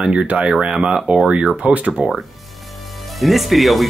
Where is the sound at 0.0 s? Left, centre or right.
Right.